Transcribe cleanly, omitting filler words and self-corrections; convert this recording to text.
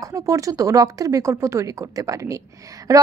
এখনো পর্যন্ত রক্তের বিকল্প তৈরি করতে পারেনি।